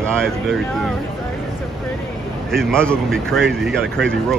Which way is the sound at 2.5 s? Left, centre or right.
Centre.